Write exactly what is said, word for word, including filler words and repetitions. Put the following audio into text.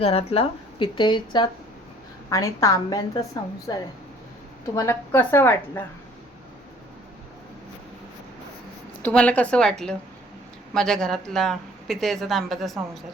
घरातला पितळेचा आणि तांब्यांचा संसार आहे. तुम्हाला कसं वाटलं? तुम्हाला कसं वाटलं माझ्या घरातला पितळेचा तांब्याचा संसार?